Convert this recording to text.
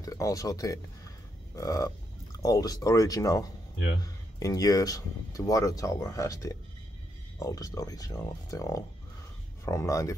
Also the oldest original in use. The water tower has the oldest original of them all from 19.